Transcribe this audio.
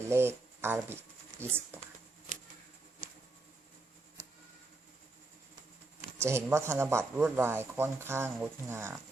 เลขอาราบิก 20 บาท จะเห็นว่าธนบัตรลวดลายค่อนข้างงดงาม